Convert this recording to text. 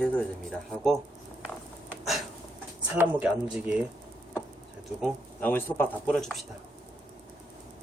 해줘야 됩니다. 하고 산란목이 안 움직이게 잘 두고 나머지 톱밥 다 뿌려줍시다.